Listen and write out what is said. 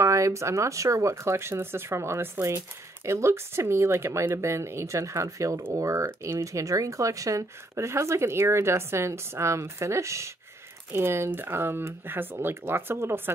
Vibes. I'm not sure what collection this is from, honestly. It looks to me like it might have been a Jen Hadfield or Amy Tangerine collection, but it has like an iridescent finish and has like lots of little